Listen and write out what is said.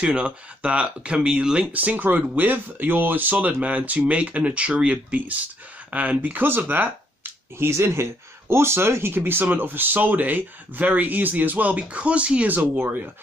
Tuner that can be linked, synchroed with your Solid Man to make a Naturia Beast. And because of that, he's in here. Also, he can be summoned off of Solde very easily as well because he is a warrior.